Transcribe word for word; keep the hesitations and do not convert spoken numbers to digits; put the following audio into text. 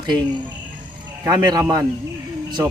Aking cameraman. So